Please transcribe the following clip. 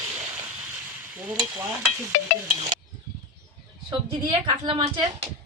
সবজি দিয়ে কাতলা মাছের।